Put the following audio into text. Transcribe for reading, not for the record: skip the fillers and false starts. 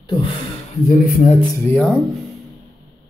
טוב, זה לפני הצביעה.